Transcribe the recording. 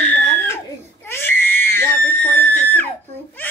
Yeah, recording so we can have proof.